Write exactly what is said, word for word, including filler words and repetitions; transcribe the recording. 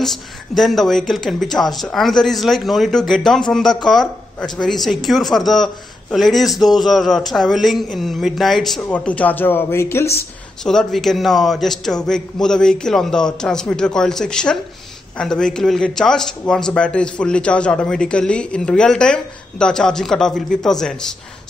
Then the vehicle can be charged. Another is like no need to get down from the car. It's very secure for the ladies, those are uh, traveling in midnights or to charge our vehicles, so that we can uh, just uh, wake, move the vehicle on the transmitter coil section and the vehicle will get charged. Once the battery is fully charged, automatically in real time the charging cutoff will be present.